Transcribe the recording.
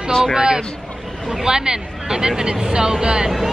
So good. With lemon. Lemon, but it's so good.